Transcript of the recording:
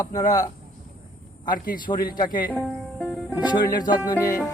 আপনারা আর কি শরীরের যত্ন নিয়ে।